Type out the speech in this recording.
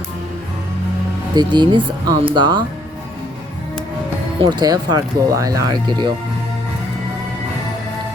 Dediğiniz anda ortaya farklı olaylar giriyor.